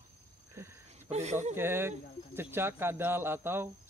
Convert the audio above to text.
Seperti tokek, cecak, kadal, atau